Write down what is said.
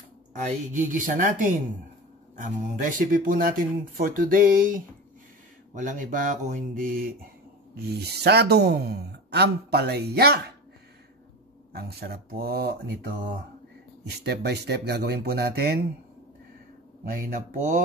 Ay igigisa natin. Ang recipe po natin for today, walang iba kung hindi gisadong ampalaya. Ang sarap po nito. Step by step gagawin po natin. Ngayon na po.